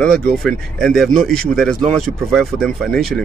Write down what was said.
Another girlfriend, and they have no issue with that as long as you provide for them financially.